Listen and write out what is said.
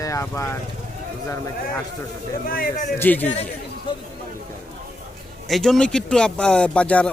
আবার রোজার মধ্যে 800 টাকা মন গেছে। জি জি জি, এই জন্যই কি একটু বাজার।